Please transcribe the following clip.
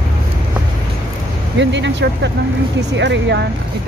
Yun din ang shortcut ng KCR yan.